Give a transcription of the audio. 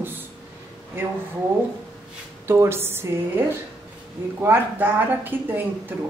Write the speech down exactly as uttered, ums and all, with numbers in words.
Eu vou torcer e guardar aqui dentro.